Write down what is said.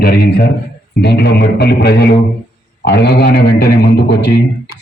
జరిగింది సార్. దీంట్లో మెట్పల్లి ప్రజలు అడగగానే వెంటనే ముందుకొచ్చి.